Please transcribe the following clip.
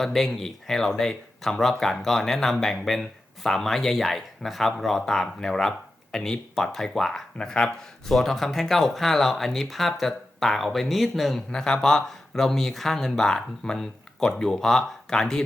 ก็เด้งอีกให้เราได้ทำรอบกันก็แนะนำแบ่งเป็น3ไม้ใหญ่ๆนะครับ รอตามแนวรับอันนี้ปลอดภัยกว่านะครับ ส่วนทองคำแท่ง 965 เราอันนี้ภาพจะต่างออกไปนิดนึงนะครับ เพราะเรามีค่าเงินบาทมันกดอยู่เพราะการที่